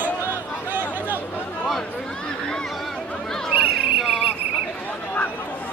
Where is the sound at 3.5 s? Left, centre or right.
Right.